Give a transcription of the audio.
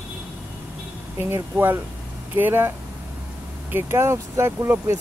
En el cual que era que cada obstáculo.